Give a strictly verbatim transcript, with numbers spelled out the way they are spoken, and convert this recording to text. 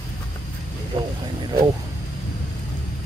Ni ro, ni ro.